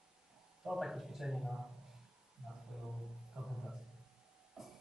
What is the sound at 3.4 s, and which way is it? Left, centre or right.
Music, centre.